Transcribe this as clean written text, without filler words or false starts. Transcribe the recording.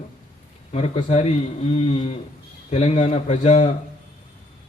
మరొకసారి ఈ తెలంగాణ ప్రజా.